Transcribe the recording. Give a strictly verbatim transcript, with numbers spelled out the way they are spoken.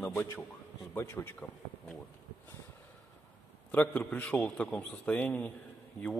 На бачок, с бачочком. Вот. Трактор пришел в таком состоянии, его